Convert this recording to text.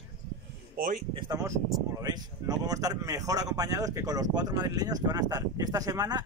Hoy estamos, como lo veis, no podemos estar mejor acompañados que con los cuatro madrileños que van a estar esta semana.